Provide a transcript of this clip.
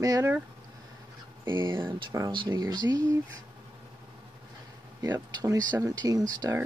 Matter. And tomorrow's New Year's Eve. Yep, 2017 starts.